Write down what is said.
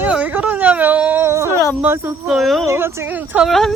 왜 그러냐면 술 안 마셨어요. 언니가 지금 잠을 한